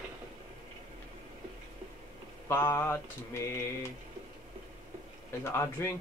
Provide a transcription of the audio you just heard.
But me. I drink.